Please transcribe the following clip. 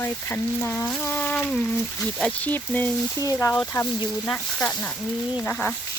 อยพันน้ำอีกอาชีพหนึ่งที่เราทำอยู่ณขณะนี้นะคะ